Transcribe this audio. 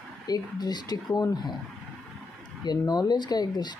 एक दृष्टिकोण है, या नॉलेज का एक दृष्टिकोण।